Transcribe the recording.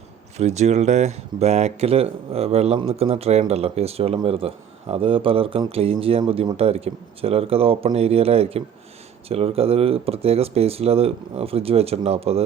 ഫ്രിഡ്ജുകളുടെ ബാക്കിൽ വെള്ളം നിൽക്കുന്ന ട്രേ ഉണ്ടല്ലോ, വേസ്റ്റ് വെള്ളം വരുന്നത്, അത് പലർക്കും ക്ലീൻ ചെയ്യാൻ ബുദ്ധിമുട്ടായിരിക്കും. ചിലർക്കത് ഓപ്പൺ ഏരിയയിലായിരിക്കും, ചിലർക്കതൊരു പ്രത്യേക സ്പേസിലത് ഫ്രിഡ്ജ് വെച്ചിട്ടുണ്ടാകും. അപ്പോൾ അത്.